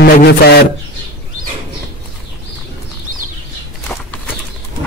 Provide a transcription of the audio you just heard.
Magnifier.